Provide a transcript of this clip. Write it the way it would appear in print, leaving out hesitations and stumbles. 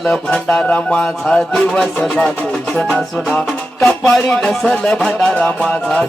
भंडारा माझा दिवस जातो सुना सुना, कपाळी नसल भंडारा माझा.